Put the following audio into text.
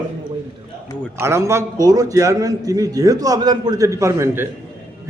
আরামবাগ পৌর চেয়ারম্যান তিনি যেহেতু আবেদন করেছে ডিপার্টমেন্টে।